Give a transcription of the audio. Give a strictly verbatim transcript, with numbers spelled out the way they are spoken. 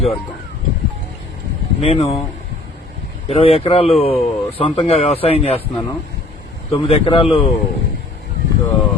వర్గం. నేను ఇరవై ఎకరాలు సొంతంగా వ్యవసాయం చేస్తున్నాను. తొమ్మిది ఎకరాలు ఆ,